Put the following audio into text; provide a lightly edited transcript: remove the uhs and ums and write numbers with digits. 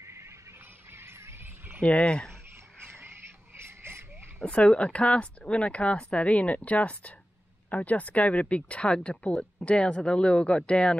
Yeah. So when I cast that in, I just gave it a big tug to pull it down so the lure got down.